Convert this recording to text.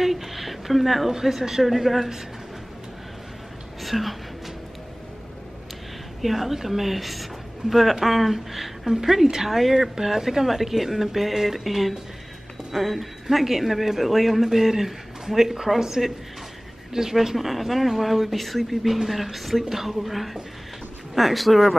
From that little place I showed you guys. So yeah, I look a mess, but I'm pretty tired, but I think I'm about to get in the bed and not get in the bed, but lay on the bed and lay across it. Just rest my eyes. I don't know why I would be sleepy, being that I sleep the whole ride. Actually, we're about